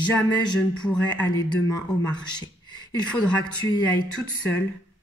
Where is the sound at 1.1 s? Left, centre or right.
Centre.